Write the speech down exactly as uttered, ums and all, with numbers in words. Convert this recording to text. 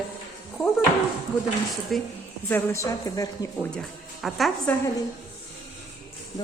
Холодно, будемо сюди залишати верхній одяг. А так взагалі.